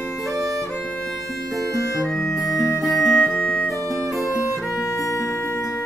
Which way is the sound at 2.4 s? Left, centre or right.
Centre.